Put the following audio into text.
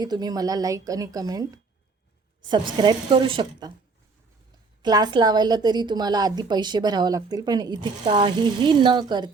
तुम्ही मला लाईक आणि कमेंट, सबस्क्राईब करू शकता. क्लास लावायला तरी तुम्हाला आधी पैसे भरावे लागतील, पण इथे काहीही न करता.